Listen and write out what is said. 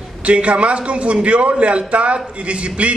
Quien jamás confundió lealtad y disciplina.